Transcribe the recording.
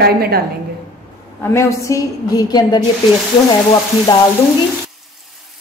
कढ़ाई में डालेंगे। अब मैं उसी घी के अंदर ये पेस्ट जो है वो अपनी डाल दूंगी।